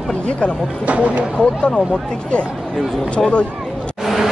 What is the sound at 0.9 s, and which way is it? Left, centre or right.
Speech, right.